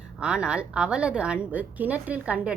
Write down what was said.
ஆனால் அவளது அன்பு கிணற்றில் கண்டெடுக்கப்பட்ட.